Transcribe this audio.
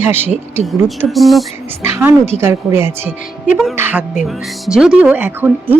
ইতিহাসে একটি গুরুত্বপূর্ণ স্থান অধিকার করে আছে এবং থাকবেও। যদিও এখন এই